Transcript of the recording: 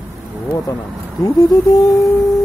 Вот она. Ту-ду-ду-ду!